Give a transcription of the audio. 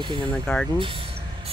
In the garden.